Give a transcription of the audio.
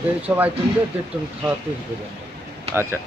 এইসব আইটেম দিয়ে 1.5 টন খাওয়া তৈরি করি আমরা। আচ্ছা।